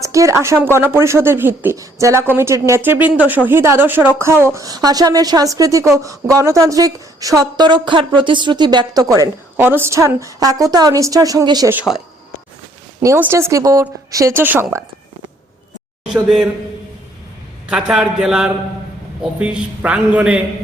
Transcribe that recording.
আজকের আসাম গণপরিষদের ভিত্তি। জেলা কমিটির নেতৃবৃন্দ শহীদ আদর্শ রক্ষা ও আসামের সাংস্কৃতিক ও গণতান্ত্রিক সত্য রক্ষার প্রতিশ্রুতি ব্যক্ত করেন। অনুষ্ঠান একতা ও নিষ্ঠার সঙ্গে শেষ হয়। News desk report, Silchar সংবাদ। পরিষদের কাছাড় জেলার অফিস প্রাঙ্গণে।